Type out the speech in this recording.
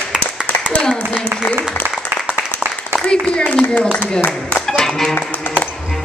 Well, thank you. Free beer and the girl to go.